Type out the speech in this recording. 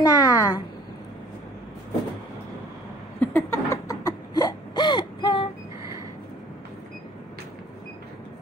Na.